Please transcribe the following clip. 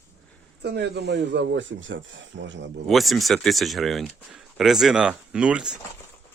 Та ну, я думаю, за 80 можна було. 80 тисяч гривень. Резина 0.